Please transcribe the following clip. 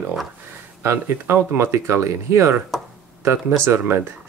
On. And it automatically in here that measurement.